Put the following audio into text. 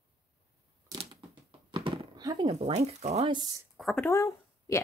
I'm having a blank, guys. Crocodile? Yeah,